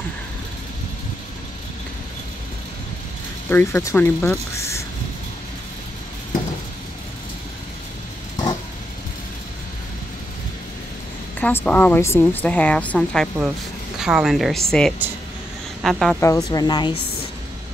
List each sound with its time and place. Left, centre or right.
3.4 s speech: centre
11.3 s a woman's voice: centre
16.3 s speech: centre